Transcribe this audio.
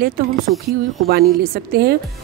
तो हम सूखी हुई खुबानी ले सकते हैं।